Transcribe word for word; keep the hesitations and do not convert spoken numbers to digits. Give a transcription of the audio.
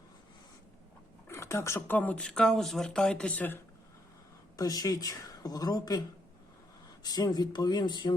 Так що, кому цікаво, звертайтеся, пишіть в групі. Всім відповім, всім.